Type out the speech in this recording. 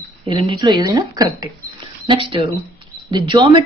ఈ రెండింటిలో ఏదైనా కరెక్టే. Next, the geometry.